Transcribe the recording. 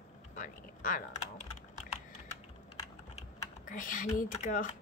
Money. I don't know. Okay, I need to go.